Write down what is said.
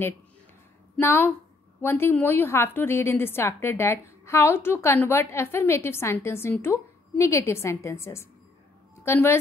Now, one thing more you have to read in this chapter, that how to convert affirmative sentence into negative sentences.